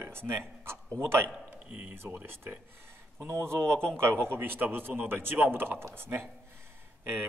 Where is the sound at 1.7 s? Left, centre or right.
Right.